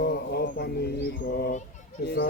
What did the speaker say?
Opanayiko.